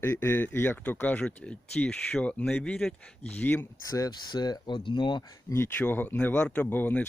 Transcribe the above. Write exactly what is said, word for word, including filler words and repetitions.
Як то кажуть, ті, що не вірять, їм це все одно нічого не варто, бо вони.